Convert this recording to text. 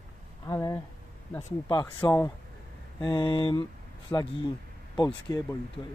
Ale na słupach są flagi polskie, bo jutro